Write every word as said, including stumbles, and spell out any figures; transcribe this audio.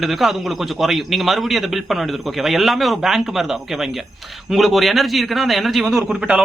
இருக்கு, அது உங்களுக்கு கொஞ்சம் குறையும். நீங்க மறுபடியும் அதை பில்ட் பண்ண வேண்டியது இருக்கும், ஓகேவா? எல்லாமே ஒரு பேங்க் மாதிரி தான், ஓகேவா? இங்க உங்களுக்கு ஒரு எனர்ஜி இருக்குன்னா அந்த எனர்ஜி வந்து ஒரு குறிப்பிட்ட அளவு.